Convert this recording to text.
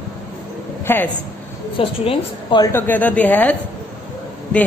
Has. So students, all together they have.